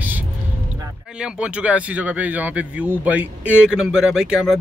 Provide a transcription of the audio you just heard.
Finally हम पहुंच चुके हैं ऐसी जगह पे जहाँ पे व्यू भाई एक नंबर है भाई। कैमरा।